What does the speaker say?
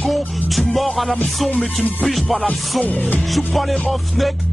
Con, tu mords à l'hameçon, mais tu ne piges pas l'hameçon. Joue pas les roughnecks.